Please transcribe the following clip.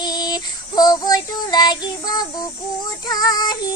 হ'বইতো লাগিব বুকু।